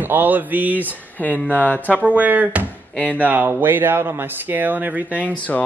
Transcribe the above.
All of these in Tupperware and weighed out on my scale and everything, so